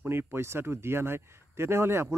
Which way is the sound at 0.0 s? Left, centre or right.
Right.